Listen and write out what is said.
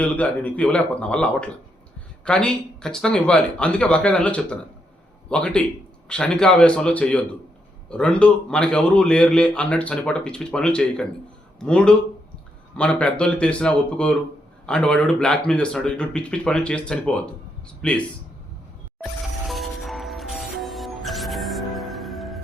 నేను ఎక్కువ ఇవ్వలేకపోతున్నా, వల్ల అవ్వట్లేదు. కానీ ఖచ్చితంగా ఇవ్వాలి. అందుకే ఒకే దానిలో చెప్తున్నాను. ఒకటి, క్షణికావేశంలో చేయొద్దు. రెండు, మనకెవరూ లేరులే అన్నట్టు చనిపోవటం పిచ్చి పిచ్చి పనులు చేయకండి. మూడు, మన పెద్దోళ్ళు తెలిసినా ఒప్పుకోరు అండ్ వాడు బ్లాక్మెయిల్ చేస్తున్నాడు, ఇటువంటి పిచ్చి పిచ్చి పనులు చేసి చనిపోవద్దు ప్లీజ్.